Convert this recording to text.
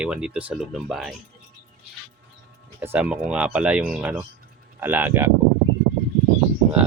Iwan dito sa loob ng bahay. Kasama ko nga pala yung ano, alaga ko. Mga